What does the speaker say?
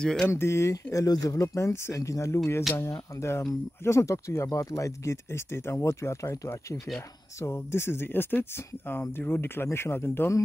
Your MD, Elos Developments, Engineer Louis Ezeanya, and I just want to talk to you about Lightgate Estate and what we are trying to achieve here. So this is the estate. The road reclamation has been done.